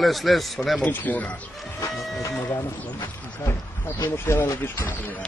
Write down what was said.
Lesz, ha nem, akkor... Magának van munkája? Hát én most jelenleg iskolába.